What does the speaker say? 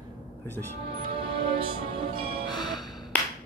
다시 다시.